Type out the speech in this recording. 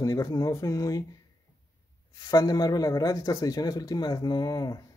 Universo. No soy muy fan de Marvel, la verdad. Estas ediciones últimas no.